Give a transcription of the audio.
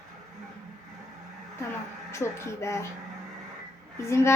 Tamam. Çok iyi be. İzin ver.